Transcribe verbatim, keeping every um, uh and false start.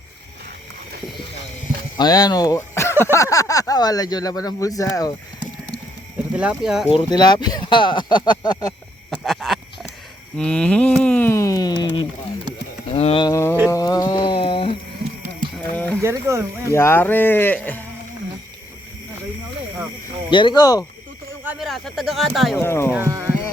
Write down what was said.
Ayan oh. Wala dyan laman ng bulsa oh. Pero tilapia. Puro tilapia. Mhm. Oh. Jericho. Ayan. Yari. Jericho. Tutok yung camera, sa taga ka tayo. Oh.